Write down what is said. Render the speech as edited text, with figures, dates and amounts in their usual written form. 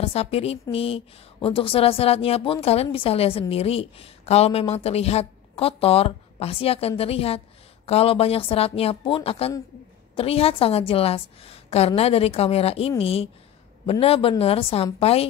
Sapphire ini. Untuk serat-seratnya pun kalian bisa lihat sendiri. Kalau memang terlihat kotor, pasti akan terlihat. Kalau banyak seratnya pun akan terlihat sangat jelas. Karena dari kamera ini benar-benar sampai.